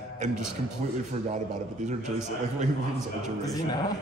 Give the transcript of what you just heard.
And just completely forgot about it. But these are Jason, like Ling Ling's Does he know?